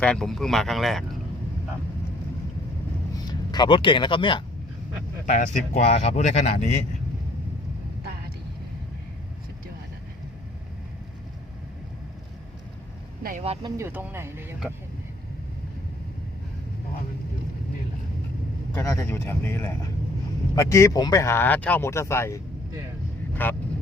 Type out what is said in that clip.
ฟนผมเพิ่งมาครั้งแรก ขับรถเก่งนะครับเนี่ย80กว่าขับรถได้ขนาดนี้ ตาดี สุดยอดอะไหนวัดมันอยู่ตรงไหนหนูยังไม่เห็นเลย เพราะว่ามันอยู่นี่แหละ ก็น่าจะอยู่แถวนี้แหละ เมื่อกี้ผมไปหาเช่ามอเตอร์ไซค์ เนี่ย ครับ